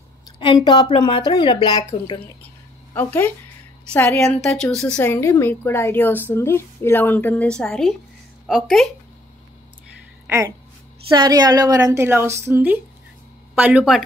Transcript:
And టాప్లో మాత్రం ఇలా బ్లాక్ ఉంటుంది. ఓకే, శారీ అంతా చూసేసేయండి, మీకు కూడా ఐడియా వస్తుంది. ఇలా ఉంటుంది sari. Okay, and sari all over అంతా ఇలా వస్తుంది. పళ్ళు పాటు.